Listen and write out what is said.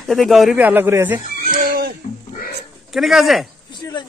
Yate gahori bi alak kuri ase. Keneka ase?